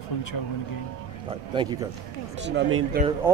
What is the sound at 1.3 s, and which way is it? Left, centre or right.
Speech, centre.